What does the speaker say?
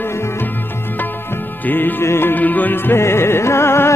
དྲི་ཞིམ་ཀུན་སྤེལ་ན།